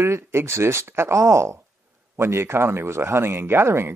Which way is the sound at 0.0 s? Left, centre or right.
Right.